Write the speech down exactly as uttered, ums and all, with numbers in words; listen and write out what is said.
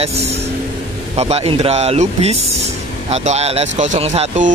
S Bapak Indra Lubis atau A L S nol satu.